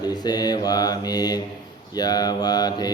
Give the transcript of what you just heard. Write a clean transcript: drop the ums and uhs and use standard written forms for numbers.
Paṭisevāmi, yāvadeva